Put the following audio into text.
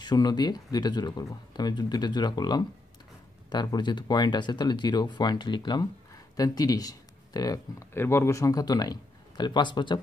0 দিয়ে দুইটা জোড়া করবো। তো আমি দুইটা জোড়া করলাম, তারপরে যেহেতু পয়েন্ট আছে তাহলে 0 পয়েন্ট লিখলাম, দেন 30, তাহলে এর বর্গ সংখ্যা তো নাই, তাহলে 5 5